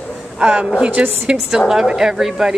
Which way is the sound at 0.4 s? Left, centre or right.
Right.